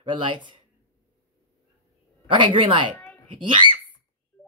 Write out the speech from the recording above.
Red light. Okay, green light. Yes!